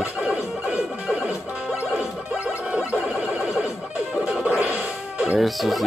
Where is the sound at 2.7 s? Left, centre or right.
Right.